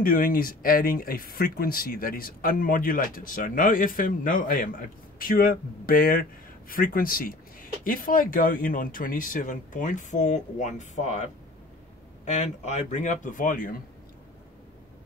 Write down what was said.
Doing is adding a frequency that is unmodulated. So no FM, no AM, a pure bare frequency. If I go in on 27.415 and I bring up the volume,